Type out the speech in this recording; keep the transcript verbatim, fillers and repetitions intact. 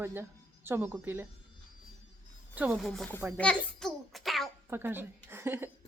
Сегодня? Что мы купили? Что мы будем покупать дальше? Конструктор. Покажи.